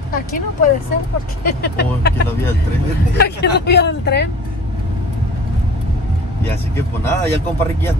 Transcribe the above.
Aquí no puede ser porque... Oh, aquí la vía del tren. Aquí la vía del tren. Y así que pues nada, ya el compa Ricky ya